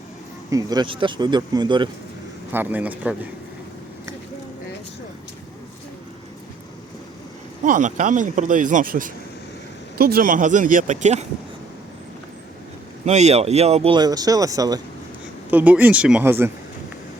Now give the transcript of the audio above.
До речі, теж вибір помідорів гарний насправді. Ну, а на камені продають знов щось. Тут же магазин є таке. Ну і Єва. Єва була і лишилася, але тут був інший магазин.